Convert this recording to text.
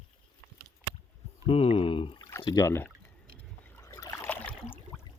สุดยอดเลย